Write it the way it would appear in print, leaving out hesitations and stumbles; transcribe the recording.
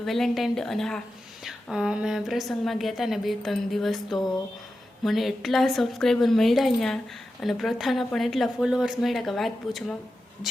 Valentine day. અને હા, અમે પ્રસંગમાં ગયા હતા ને 2-3 દિવસ, તો મને એટલા સબસ્ક્રાઈબર મળ્યા અહીંયા અને પ્રથાના પણ એટલા ફોલોઅર્સ મળ્યા કે વાત પૂછોમાં.